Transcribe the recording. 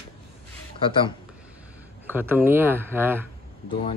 खत्म। खत्म नहीं है, है। धुआं।